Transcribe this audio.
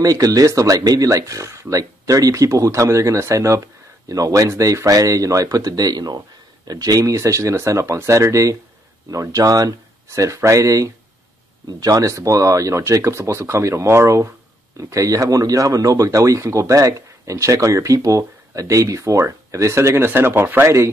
Make a list of like maybe like 30 people who tell me they're gonna sign up, you know, Wednesday, Friday, you know, I put the date, you know. Jamie said she's gonna sign up on Saturday. You know, John said Friday. John is supposed, you know, Jacob's supposed to call me tomorrow. Okay, you have a notebook, that way you can go back and check on your people a day before. If they said they're gonna sign up on Friday,